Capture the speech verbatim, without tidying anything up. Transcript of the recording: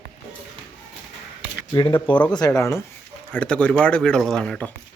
വീടിന്റെ പുറകു സൈഡാണ്. അടുത്തൊക്കെ ഒരുപാട് വീടുള്ളതാണ് കേട്ടോ.